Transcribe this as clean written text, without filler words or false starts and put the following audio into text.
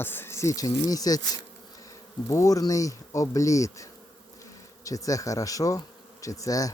Січень місяць, бурний обліт. Чи це хорошо, чи це